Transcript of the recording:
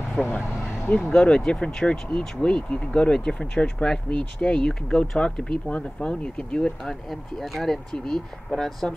For one. You can go to a different church each week. You can go to a different church practically each day. You can go talk to people on the phone. You can do it on not MTV, but on some